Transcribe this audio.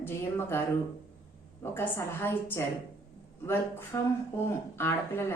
జయమ్మ గారు ఒక సలహా ఇచ్చారు. Work from home ఆడపిల్లలు.